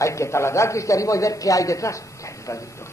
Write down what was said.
Hay que trasladar desde arriba y ver qué hay detrás. ¿Qué hay detrás?